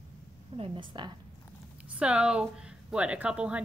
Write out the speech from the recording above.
How did I miss that? So, what, a couple hundred?